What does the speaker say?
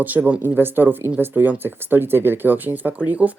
Potrzebom inwestorów inwestujących w stolicę Wielkiego Księstwa Królików.